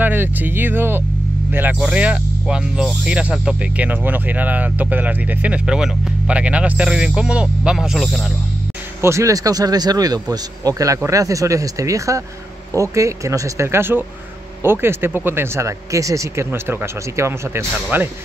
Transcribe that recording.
El chillido de la correa cuando giras al tope, que no es bueno girar al tope de las direcciones, pero bueno, para que no haga este ruido incómodo, vamos a solucionarlo. Posibles causas de ese ruido, pues o que la correa de accesorios esté vieja, o que no sea este el caso, o que esté poco tensada, que ese sí que es nuestro caso, así que vamos a tensarlo, ¿vale?